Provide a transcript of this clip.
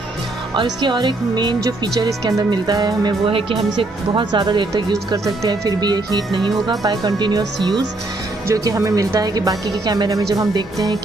और इसके और एक मेन जो फीचर इसके अंदर मिलता है हमें वो है कि हम इसे बहुत ज़्यादा देर तक यूज़ कर सकते हैं, फिर भी ये हीट नहीं होगा bye continuous use, जो कि हमें मिलता है कि बाकी के कैमरे में जब हम देखते हैं।